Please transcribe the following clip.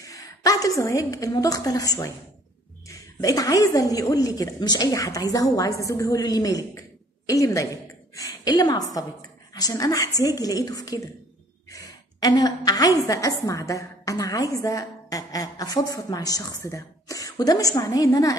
بعد الزواج الموضوع اختلف شوية، بقيت عايزه اللي يقول لي كده، مش اي حد، عايزاه هو، عايزه زوجي هو اللي يقول لي مالك، إيه اللي مضايقك، إيه اللي معصبك، عشان أنا احتياجي لقيته في كده. أنا عايزه اسمع ده، أنا عايزه افضفض مع الشخص ده. وده مش معناه ان أنا.